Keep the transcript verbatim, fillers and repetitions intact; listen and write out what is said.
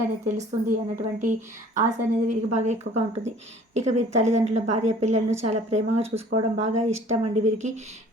అనేది తెలుస్తుంది అన్నటువంటి ఆశ అనేది వీరికి బాగా ఎక్కువగా ఉంటుంది. ఇక వీరి తల్లిదండ్రుల, భార్య, పిల్లలను చాలా ప్రేమగా చూసుకోవడం బాగా ఇష్టం అండి వీరికి.